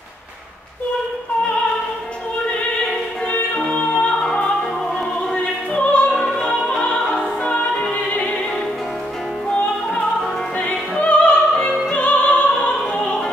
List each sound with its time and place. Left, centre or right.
3.5 s music: centre
5.3 s music: centre
6.8 s opera: centre
8.0 s music: left
10.6 s opera: left
11.9 s music: left